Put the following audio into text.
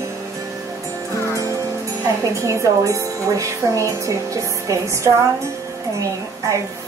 I think he's always wished for me to just stay strong. I mean, I've